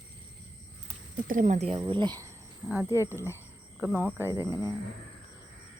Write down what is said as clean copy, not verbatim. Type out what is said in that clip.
ഇത്രയും മതിയാവൂല്ലേ? ആദ്യമായിട്ടല്ലേ, നമുക്ക് നോക്കാം ഇതെങ്ങനെയാണ്.